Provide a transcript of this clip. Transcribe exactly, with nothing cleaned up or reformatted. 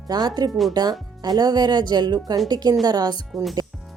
రాత్రిపూట అలోవెరా జెల్లు కంటి కింద రాసుకుంటే.